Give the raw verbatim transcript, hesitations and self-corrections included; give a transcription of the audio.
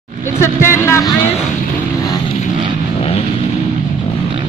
It's a ten lap race.